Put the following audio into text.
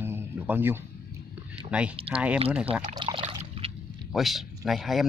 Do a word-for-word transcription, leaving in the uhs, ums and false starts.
Được bao nhiêu. Này hai em nữa này các bạn. Ôi, này hai em.